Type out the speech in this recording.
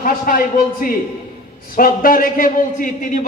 ভাষায় বলছি, শ্রদ্ধা রেখে বলছি, তিনি।